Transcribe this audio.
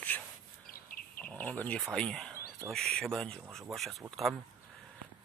O, będzie fajnie. Coś się będzie. Może łosia spotkamy.